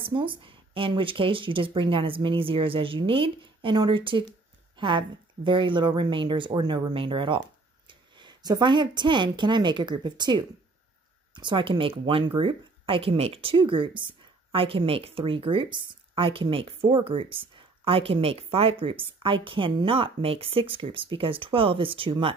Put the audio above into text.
Decimals, in which case you just bring down as many zeros as you need in order to have very little remainders or no remainder at all. So if I have 10, can I make a group of 2? So I can make one group, I can make two groups, I can make three groups, I can make four groups, I can make five groups. I cannot make six groups because 12 is too much.